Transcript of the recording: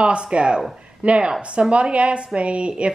Costco. Now, somebody asked me if